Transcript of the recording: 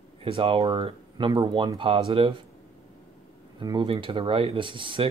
is our number 1 positive. And moving to the right, this is 6.